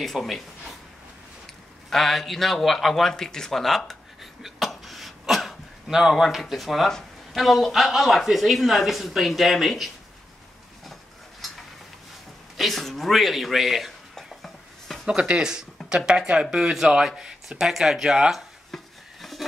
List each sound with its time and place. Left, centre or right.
0.0 s speech: centre
1.9 s speech: centre
4.4 s throat clearing: centre
5.9 s speech: centre
12.5 s speech: centre
14.1 s a sound: centre
15.0 s speech: right; by 18.2 s centre
18.7 s a sound: centre